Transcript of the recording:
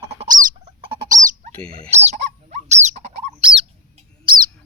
Te.